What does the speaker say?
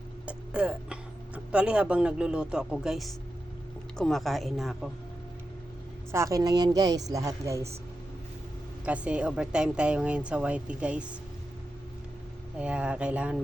Actually, habang nagluluto ako guys, kumakain na ako. Sa akin lang yan guys, lahat guys. Kasi overtime tayo ngayon sa YT guys. Kaya kailangan.